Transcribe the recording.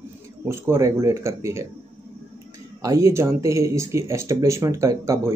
उसको रेगुलेट करती है। आइए जानते हैं इसकी एस्टेब्लिशमेंट कब हुई।